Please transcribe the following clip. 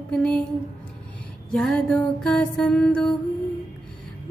अपने यादों का संदूक।